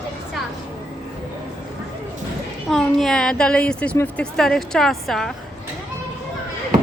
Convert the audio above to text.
O nie, dalej jesteśmy w tych starych czasach.